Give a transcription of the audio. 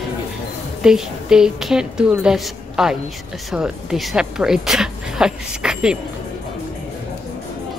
They can't do less ice, so they separate the ice cream.